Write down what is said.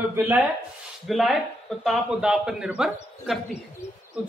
विलायक और ताप और दाब पर निर्भर करती है। तो।